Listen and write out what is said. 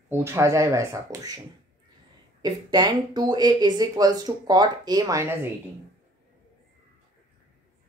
पूछा जाए वैसा question. If tan 2a is equals to cot a minus 18।